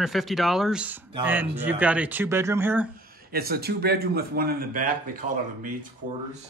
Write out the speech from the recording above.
$250, and you've got a two-bedroom here? It's a two-bedroom with one in the back. They call it a maid's quarters.